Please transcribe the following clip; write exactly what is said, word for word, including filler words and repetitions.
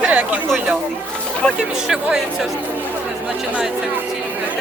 Як і поля. Потім зшивається, починається від.